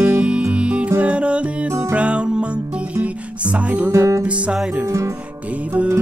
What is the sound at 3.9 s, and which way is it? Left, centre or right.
Music, right.